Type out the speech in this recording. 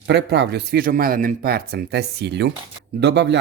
Приправлю свіжомеленим перцем та сіллю. Добавляю.